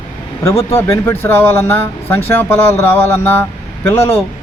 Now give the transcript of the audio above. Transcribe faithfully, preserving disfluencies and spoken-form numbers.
ప్రభుత్వ బెనిఫిట్స్ రావాలన్నా, సంక్షేమ ఫలాలు రావాలన్నా, పిల్లలు.